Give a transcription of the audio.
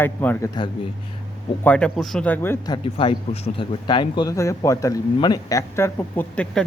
60 মার্কে থাকবে। কয়টা প্রশ্ন থাকবে? 35 প্রশ্ন থাকবে। টাইম কত থাকবে? 45 মিনিট। মানে একটার পর প্রত্যেকটা।